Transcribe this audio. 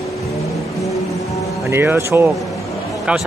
อันนี้ก็โชค